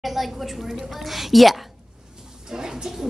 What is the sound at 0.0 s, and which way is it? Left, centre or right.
A woman's voice, centre.